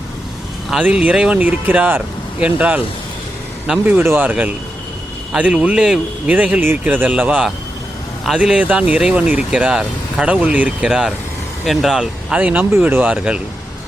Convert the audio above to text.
அதில் இறைவன் இருக்கிறார் என்றால் நம்பிவிடுவார்கள். அதில் உள்ளே விதைகள் இருக்கிறதல்லவா, அதிலே தான் இறைவன் இருக்கிறார், கடவுள் இருக்கிறார் என்றால் அதை நம்பிவிடுவார்கள்.